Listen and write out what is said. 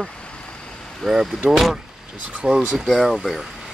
Grab the door, just close it down there.